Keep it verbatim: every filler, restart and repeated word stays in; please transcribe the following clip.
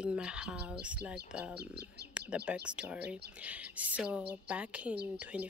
My house, like the, um, the backstory. So back in twenty.